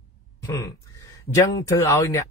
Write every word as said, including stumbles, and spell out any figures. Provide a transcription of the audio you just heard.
អញ្ចឹងធ្វើឲ្យអ្នក